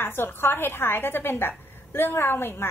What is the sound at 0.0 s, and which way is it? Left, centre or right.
A woman's voice, left.